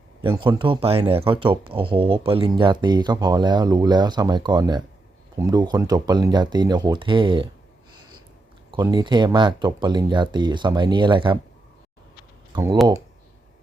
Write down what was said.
อย่างคนทั่วไปเนี่ยเขาจบโอ้โหปริญญาตรีก็พอแล้วรู้แล้วสมัยก่อนเนี่ย ผมดูคนจบปริญญาตรีเนี่ยโอ้โหเท่ คนนี้เท่มากจบปริญญาตรีสมัยนี้อะไรครับ ของโลก